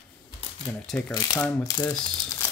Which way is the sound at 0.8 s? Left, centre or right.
Centre.